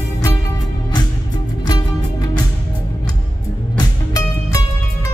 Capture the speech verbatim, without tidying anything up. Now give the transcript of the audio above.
(no speech)